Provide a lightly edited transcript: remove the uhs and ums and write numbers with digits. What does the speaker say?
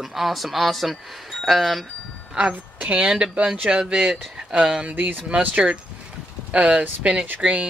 Awesome, awesome. I've canned a bunch of it. These mustard spinach greens.